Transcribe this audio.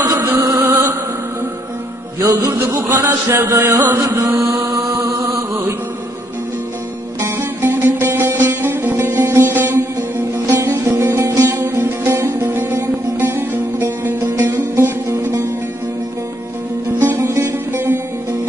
Yıldırdı, yıldırdı bu kara sevda yıldırdı.